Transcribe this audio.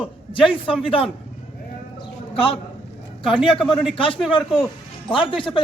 జై సంవిధాన్. కన్యాకుమారి నుండి కాశ్మీర్ వరకు భారతదేశ.